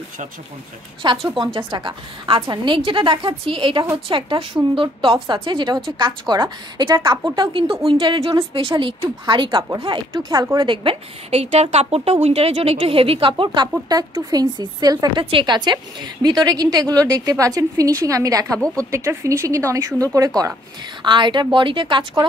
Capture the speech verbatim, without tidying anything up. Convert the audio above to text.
সাতশো পঞ্চাশ। সাতশো পঞ্চাশ টাকা। আচ্ছা, নেক্সট যেটা দেখাচ্ছি এটা হচ্ছে একটা সুন্দর টপস আছে, যেটা হচ্ছে কাজ করা। এটার কাপড়টাও কিন্তু উইন্টারের জন্য স্পেশালি একটু ভারী কাপড়। হ্যাঁ, একটু খেয়াল করে দেখবেন এইটার কাপড়টা উইন্টারের জন্য একটু হেভি কাপড়। কাপড়টা একটু ফেন্সি, সেলফ একটা চেক আছে ভিতরে, কিন্তু এগুলো দেখতে পাচ্ছেন। ফিনিশিং আমি দেখাবো, প্রত্যেকটার ফিনিশিং কিন্তু অনেক সুন্দর করে করা। আর এটার বডিতে কাজ করা।